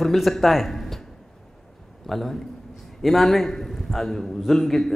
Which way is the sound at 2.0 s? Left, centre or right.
Centre.